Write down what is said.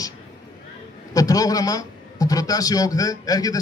Το πρόγραμμα που προτάσει ο ΟΚΔΕ έρχεται.